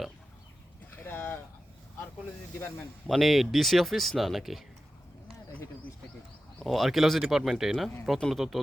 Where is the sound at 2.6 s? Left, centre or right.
Left.